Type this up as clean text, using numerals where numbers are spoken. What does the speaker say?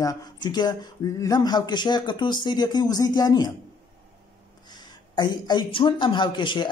چونکە لەم هاوکێشەیە کە تۆ سەیرەکەی وزەی تیا نییە. ئەی چۆن ئەم هاوکێشەیە؟